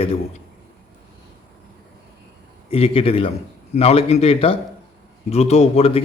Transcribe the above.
দেবো। এই যে কেটে দিলাম, নাহলে কিন্তু এটা দ্রুত উপরের দিকে।